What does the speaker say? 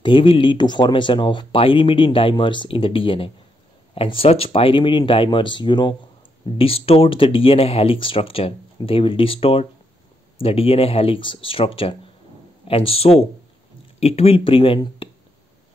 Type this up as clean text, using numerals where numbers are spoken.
They will lead to formation of pyrimidine dimers in the DNA, and such pyrimidine dimers, distort the DNA helix structure. They will distort the DNA helix structure, and so it will prevent